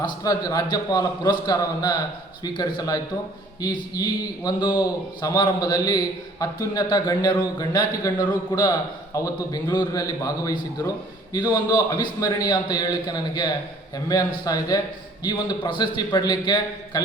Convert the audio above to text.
ರಾಜ್ಯಪಾಲ ಪುರಸ್ಕಾರವನ್ನು ಸ್ವೀಕರಿಸಲಾಯಿತು. ಈ ಒಂದು ಸಮಾರಂಭದಲ್ಲಿ ಅತ್ಯುನ್ನತ ಗಣ್ಯರು, ಗಣ್ಯಾತಿ ಗಣ್ಯರು ಕೂಡ ಅವತ್ತು ಬೆಂಗಳೂರಿನಲ್ಲಿ ಭಾಗವಹಿಸಿದ್ದರು. ಇದು ಒಂದು ಅವಿಸ್ಮರಣೀಯ ಅಂತ ಹೇಳಲಿಕ್ಕೆ ನನಗೆ ಹೆಮ್ಮೆ ಅನ್ನಿಸ್ತಾ ಇದೆ. ಈ ಒಂದು ಪ್ರಶಸ್ತಿ ಪಡಲಿಕ್ಕೆ.